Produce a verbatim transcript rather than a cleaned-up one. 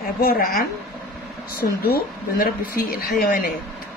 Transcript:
عبارة عن صندوق بنربي فيه الحيوانات.